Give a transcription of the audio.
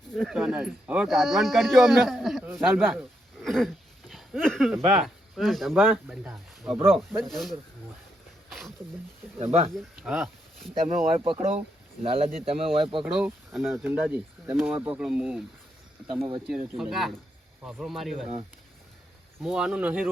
સોનાજી. હવે કાઢવાન કરજો અમને લાલભા. સંભા. સંભા. અભરો સંભા. હા. તમે ઓય પકડો લાલાજી, તમે ઓય પકડો અને ચુંડાજી તમે ઓય પકડો, હું તમે વચ્ચે રહો ચુંડાજી. વાપરો મારી વાત. હા. હું આનું નહીં.